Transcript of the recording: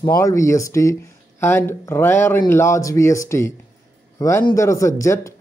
Small VSD and rare in large VSD. When there is a jet,